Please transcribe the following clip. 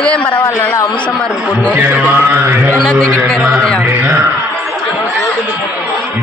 இதே பரவாயில்ல, நல்லா அம்சமா இருக்கு பொண்ணு. என்ன தூக்கிட்டு போயிடுவாங்க. அப்படின்னா.